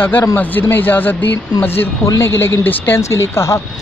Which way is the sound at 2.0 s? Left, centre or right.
Left.